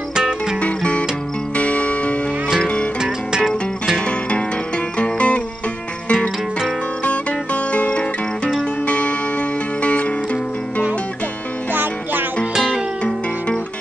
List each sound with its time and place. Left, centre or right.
0.1 s music: centre
0.6 s music: left
3.0 s music: centre
4.9 s music: left
7.7 s music: left
11.7 s music: right